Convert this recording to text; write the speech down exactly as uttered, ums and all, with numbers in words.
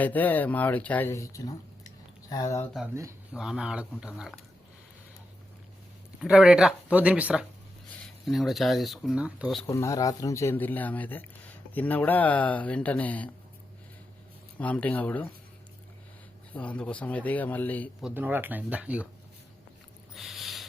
అయితే మావిడికి చాయ్ చేసి ఇచ్చిన, చాయ్ తాగుతుంది. ఇగో ఆమె ఆడుకుంటుంది ఆడ. ఇట్రా బిడ్డ, ఇట్రా, తో తినిపిస్తారా. నేను కూడా చాయ్ తీసుకున్నా, తోసుకున్నా. రాత్రి నుంచి ఏం తినలే ఆమె అయితే. తిన్నా కూడా వెంటనే వామిటింగ్ అప్పుడు. సో అందుకోసం అయితే ఇక మళ్ళీ పొద్దున కూడా అట్లా అయిందా. ఇగో.